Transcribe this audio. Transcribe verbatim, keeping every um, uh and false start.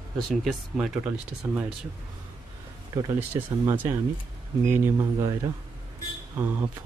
Just in case म total स्टेसनमा हेर्छु। टोटल स्टेसनमा चाहिँ हामी मेन्युमा गएर।